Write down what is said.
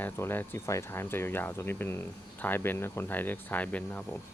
ตัวแรกที่ไฟท้ายมันจะยาวๆ ตัวนี้เป็นท้ายเบนซ์นะคนไทยเรียกท้ายเบนซ์นะครับผม